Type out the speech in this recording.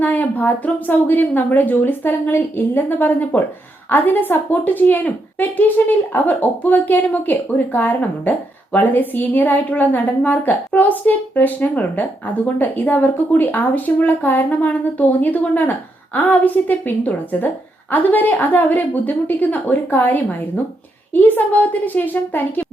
Bathroom സൗകര്യം നമ്മുടെ ജോലിസ്ഥലങ്ങളിൽ ഇല്ലെന്ന് പറഞ്ഞപ്പോൾ അതിനെ സപ്പോർട്ട് ചെയ്യാനും പെറ്റീഷനിൽ അവർ ഒപ്പുവെക്കാനുമൊക്കെ ഒരു കാരണമുണ്ട്. വളരെ സീനിയർ ആയിട്ടുള്ള നടന്മാർക്ക് പ്രോസ്റ്റേറ്റ് പ്രശ്നങ്ങളുണ്ട്. അതുകൊണ്ട് ഇത് അവർക്ക് കൂടി ആവശ്യമുള്ള കാരണമാണെന്ന് തോന്നിയത് കൊണ്ടാണ് ആ ആവശ്യത്തെ പിന്തുണച്ചത്. അതുവരെ അത് അവരെ ബുദ്ധിമുട്ടിക്കുന്ന ഒരു കാര്യമായിരുന്നു. ഈ സംഭവത്തിന് ശേഷം തനിക്ക്